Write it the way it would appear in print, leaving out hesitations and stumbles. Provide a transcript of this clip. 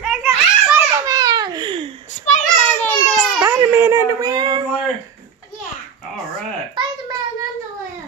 Spider-Man! Spider-Man underwear! Spider-Man underwear. Underwear? Yeah. All right. Spider-Man underwear.